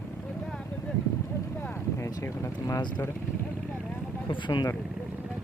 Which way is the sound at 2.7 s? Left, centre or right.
Left.